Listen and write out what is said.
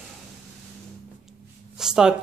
Stock.